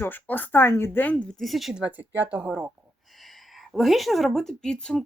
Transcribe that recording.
Що ж, останній день 2025 року. Логічно зробити підсумки.